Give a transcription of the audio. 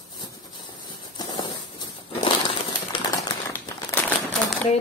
Comprei.